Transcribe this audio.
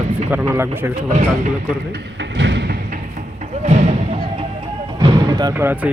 করানো লাগবে সেই সকল কাজগুলো করবে। তারপর আছে।